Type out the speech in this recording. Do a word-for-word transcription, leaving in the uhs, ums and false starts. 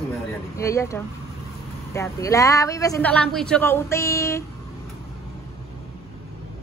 Ya iya dong. Hati-hati. Lah, wi wis entuk lampu ijo kok Uti.